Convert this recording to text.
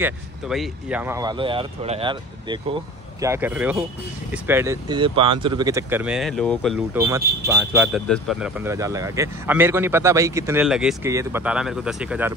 है। तो भाई यामाहा वालों यार थोड़ा यार देखो क्या कर रहे हो, इस पे 500 रुपये के चक्कर में लोगों को लूटो मत, 5 बार 10-10 15-15 हज़ार लगा के। अब मेरे को नहीं पता भाई कितने लगे इसके, ये तो बता रहा मेरे को 10-1 हज़ार।